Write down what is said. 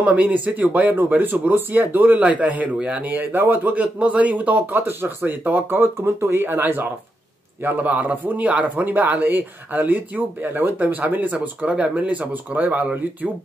هم مين؟ السيتي وبايرن وباريس وبروسيا، دول اللي هيتاهلوا. يعني دوت وجهه نظري وتوقعاتي الشخصية. توقعاتكم انتوا إيه؟ أنا عايز اعرف. يلا بقى عرفوني بقى على إيه؟ على اليوتيوب. لو انت مش عامل لي subscribe اعمل لي subscribe على اليوتيوب.